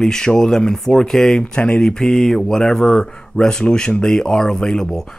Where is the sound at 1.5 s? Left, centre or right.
Left.